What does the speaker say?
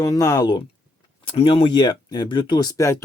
В ньому є Bluetooth 5.